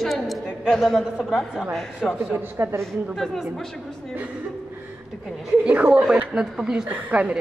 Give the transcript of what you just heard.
Когда надо собраться? Давай. Все, ты говоришь, кадр один, дубль один. Больше грустнее. Ты, конечно. И хлопай. Надо поближе только к камере.